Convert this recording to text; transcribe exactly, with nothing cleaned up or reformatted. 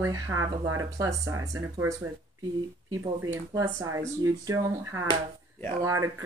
Have a lot of plus size, and of course, with pe- people being plus size, you don't have Yeah. a lot of.